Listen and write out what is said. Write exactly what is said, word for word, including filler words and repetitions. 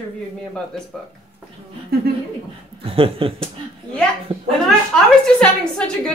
Interviewed me about this book. Yeah, and I, I was just having such a good